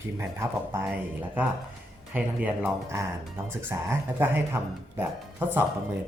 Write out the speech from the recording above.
พิมพ์แผ่นพับออกไป แล้วก็ให้นักเรียนลองอ่านลองศึกษา แล้วก็ให้ทำแบบทดสอบประเมิน